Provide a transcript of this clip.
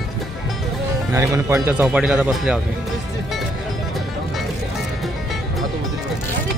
नरिमन पॉईंटच्या चौपाटीला आता बसले आहोत.